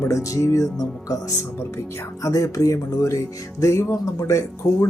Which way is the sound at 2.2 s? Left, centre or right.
Left.